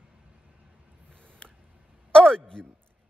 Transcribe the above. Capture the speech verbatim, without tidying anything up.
Oggi